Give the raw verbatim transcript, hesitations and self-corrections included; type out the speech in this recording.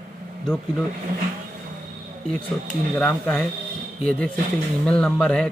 दो किलो एक सौ तीन ग्राम का है। ये देख सकते हैं ईमेल नंबर है।